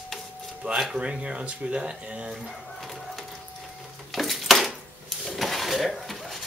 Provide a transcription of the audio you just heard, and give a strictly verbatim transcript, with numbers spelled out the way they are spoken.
Black ring here, unscrew that, and there.